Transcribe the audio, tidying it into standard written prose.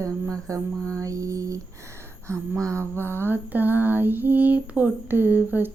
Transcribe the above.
மகமாயி அம்மா வா தாயி பொட்டு.